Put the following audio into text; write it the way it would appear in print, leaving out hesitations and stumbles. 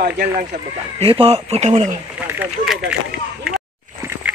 Diyan lang sa baba. Eh po, punta mo na. Doon.